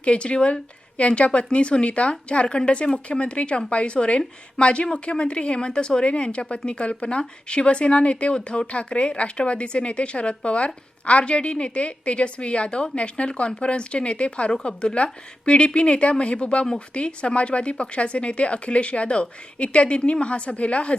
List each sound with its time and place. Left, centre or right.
0.0 s speech: left